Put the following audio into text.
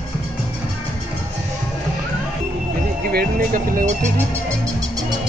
ఇది ఇవి ఏడున్నాయి పిల్ల కొట్టేది.